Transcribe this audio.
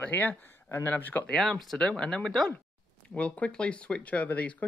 Here, and then I've just got the arms to do, and then we're done. We'll quickly switch over these cushions.